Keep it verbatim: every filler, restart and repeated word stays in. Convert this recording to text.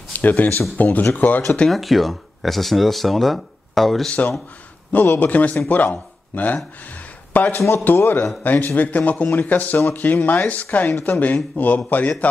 Eu tenho esse ponto de corte, eu tenho aqui, ó, essa sinalização da audição no lobo aqui mais temporal, né? Parte motora, a gente vê que tem uma comunicação aqui, mas caindo também no lobo parietal.